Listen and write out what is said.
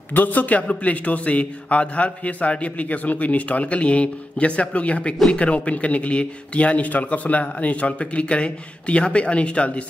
दोस्तों क्या आप लोग प्ले स्टोर से आधार face RD application को इंस्टॉल कर लिए हैं? जैसे आप लोग यहाँ पे क्लिक करें ओपन करने के लिए तो यहाँ अनइंस्टॉल का ऑप्शन है, अनइंस्टॉल पे क्लिक करें तो यहाँ पे अनइंस्टॉल this.